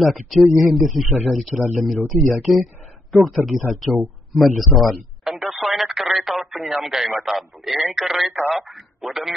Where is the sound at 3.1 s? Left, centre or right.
Centre.